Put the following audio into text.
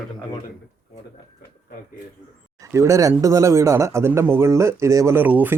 അങ്ങോട്ട് കണക്ട് ചെയ്തിട്ടുണ്ട്. ഇവിടെ 2 നില വീടാണ്. അതിന്റെ മുകളിൽ ഇതേപോലെ റൂഫിംഗ്.